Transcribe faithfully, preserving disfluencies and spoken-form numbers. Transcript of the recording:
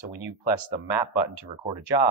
So when you press the map button to record a job,